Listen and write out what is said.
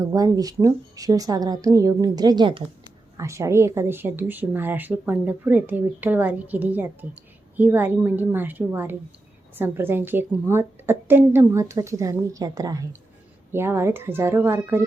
भगवान विष्णू क्षीरसागरातून योगनिद्रेत जातात. आषाढी एकादशीच्या दिवशी महाराष्ट्रातील पंढरपूर येथे विठ्ठलवारी केली जाते. ही वारी म्हणजे महाराष्ट्रातील वारी संप्रदायाची एक अत्यंत महत्त्वाची धार्मिक यात्रा आहे. या वारीत हजारो वारकरी.